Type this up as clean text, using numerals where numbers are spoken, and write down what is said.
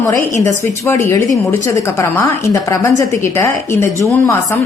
முறை இந்த ஸ்விட்ச் வேர்டு எழுதி முடிச்சதுக்கு அப்புறமா இந்த பிரபஞ்சத்துக்கிட்ட இந்த ஜூன் மாசம்